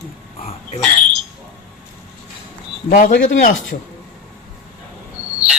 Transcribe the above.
হ্যাঁ, এবার 12 তারিখে তুমি আসছো? হ্যাঁ।